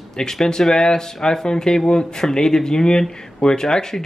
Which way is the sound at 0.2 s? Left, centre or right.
Left.